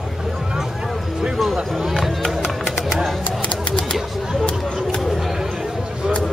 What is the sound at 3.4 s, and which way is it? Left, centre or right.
Music, left.